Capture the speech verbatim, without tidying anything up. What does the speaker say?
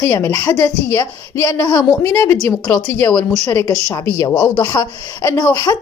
القيم الحداثية لأنها مؤمنة بالديمقراطية والمشاركة الشعبية. وأوضح أنه حتى.